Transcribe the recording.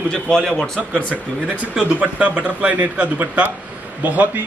मुझे कॉल या व्हाट्सअप कर सकते हो। ये देख सकते हो दुपट्टा, बटरफ्लाई नेट का दुपट्टा, बहुत ही।